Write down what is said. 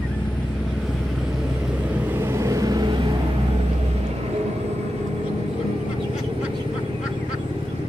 (no speech)